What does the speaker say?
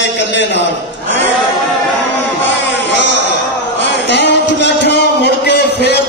اکلے نال۔ تاں اٹھ بیٹھا مڑ کے فیر۔